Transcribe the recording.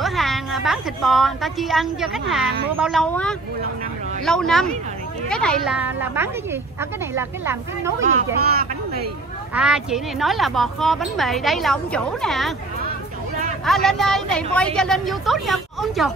Cửa hàng bán thịt bò người ta chia ăn cho khách hàng mua bao lâu á? Mua lâu năm rồi. Lâu năm. Cái này là bán cái gì? À, cái này là cái làm cái nấu cái gì chị? Bò kho bánh mì. À, chị này nói là bò kho bánh mì, đây là ông chủ nè. À, lên đây này quay cho lên YouTube nha ông chủ.